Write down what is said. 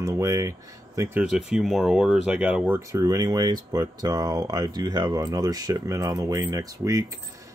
The way. I think there's a few more orders I got to work through anyways, but I do have another shipment on the way next week.